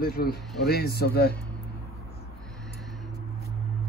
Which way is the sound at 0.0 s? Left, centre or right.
Left.